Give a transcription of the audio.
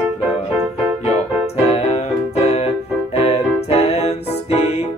Bröd. Jag tände en tändsticka.